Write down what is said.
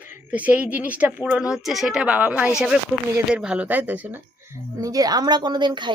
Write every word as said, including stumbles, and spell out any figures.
তো সেই জিনিসটা পূরণ হচ্ছে, সেটা বাবা মা হিসাবে খুব নিজেদের ভালো, তাই তো শোনা? নিজের আমরা কোনোদিন খাই।